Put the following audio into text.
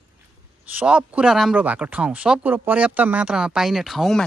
सब कुरा राम्रो भएको ठाउँ, सब कुरो पर्याप्त मात्रामा पाइने ठाउँमा।